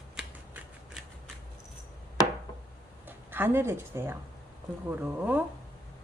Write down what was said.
간을 해주세요. 골고루.